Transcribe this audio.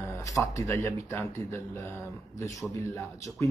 fatti dagli abitanti del suo villaggio.